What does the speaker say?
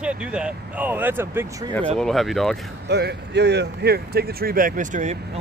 Can't do that. Oh, that's a big tree. Yeah, it's a little heavy, dog. All right, yeah. Here, take the tree back, Mr. Ape.